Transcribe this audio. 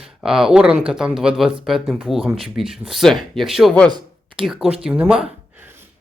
А оранка там 2,25 плугом чи більше. Все. Якщо у вас таких коштів нема,